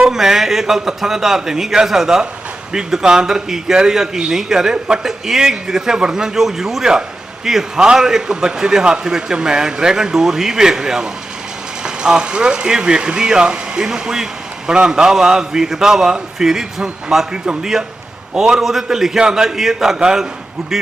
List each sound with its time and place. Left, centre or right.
0.0 s a man's voice: centre